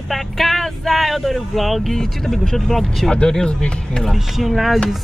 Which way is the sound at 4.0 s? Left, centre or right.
Centre.